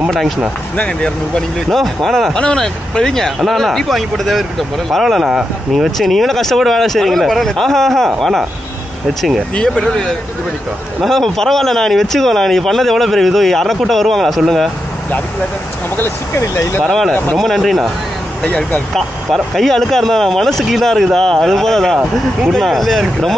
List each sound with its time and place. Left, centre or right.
0.7 s speech: centre
5.9 s speech: centre
9.6 s speech: centre
16.0 s speech: left
16.8 s speech: centre
18.4 s speech: centre
18.9 s speech: centre